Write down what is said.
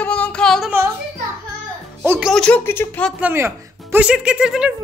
Balon kaldı mı? O çok küçük, patlamıyor. Poşet getirdiniz mi?